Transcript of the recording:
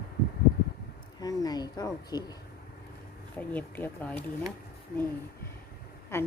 ข้างในก็โอเค ก็เย็บเรียบร้อยดีนะ นี่ อัน